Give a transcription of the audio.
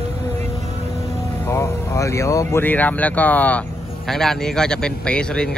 พอเหลียวบุรีรัมย์แล้วก็ทางด้านนี้ก็จะเป็นเป๋สุรินทร์